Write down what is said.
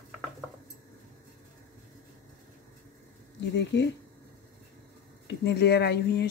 ये देखिए कितनी लेयर आई हुई है।